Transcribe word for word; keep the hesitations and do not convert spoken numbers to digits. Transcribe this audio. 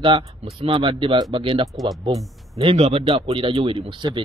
Musima abadde bagenda kukuba bbomu, naye ng'abadde akolera Yoweri Museveni.